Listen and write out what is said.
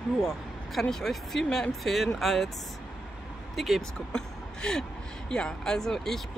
Joa, kann ich euch viel mehr empfehlen als die Gamescom. Ja, also ich